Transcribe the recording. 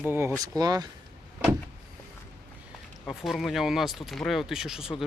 Лобового скла. Оформлення у нас тут в МРЕО 1600.